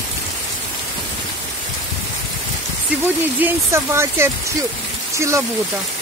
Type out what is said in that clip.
Сегодня день Савватия пчеловода.